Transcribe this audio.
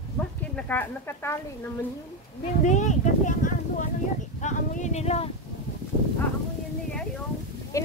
Bakit? Nakatali naman yun. Hindi, kasi ang aso, ano yun, aamuyin nila. Aamuyin niya yung.